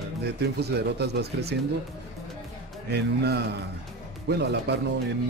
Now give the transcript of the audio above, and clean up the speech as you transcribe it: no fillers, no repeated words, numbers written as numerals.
De triunfos y derrotas vas creciendo en una, bueno, a la par, ¿no? En